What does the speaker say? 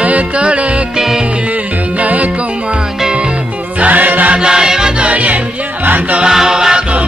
Etoreke Kenya ekomanye. Sare tata ebatorie abantu bao.